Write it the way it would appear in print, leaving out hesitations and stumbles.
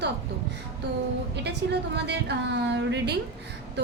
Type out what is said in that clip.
তত্ত্ব। তো এটা ছিল তোমাদের রিডিং। তো।